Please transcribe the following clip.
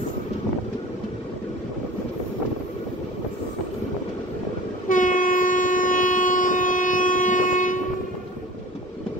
(no speech)